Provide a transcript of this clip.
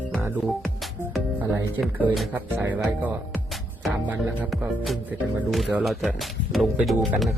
มาดู ปลาไหลเช่นเคยนะครับ ใส่ไว้ก็3 วันแล้วครับ ก็เพิ่งจะมาดูเดี๋ยวเราจะลงไปดูกันนะครับ